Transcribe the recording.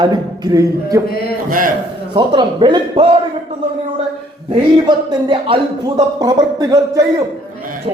അനുഗ്രഹിക്കും. സ്തോത്രം. വെളിപ്പാട് കിട്ടുന്നവനിലൂടെ ദൈവത്തിന്റെ അത്ഭുത പ്രവൃത്തികൾ ചെയ്യും.